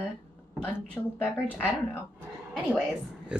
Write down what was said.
unchilled beverage. I don't know. Anyways.